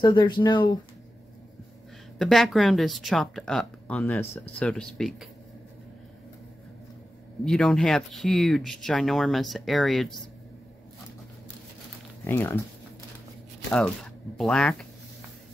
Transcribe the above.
So there's no, the background is chopped up on this, so to speak. You don't have huge, ginormous areas, hang on, of black.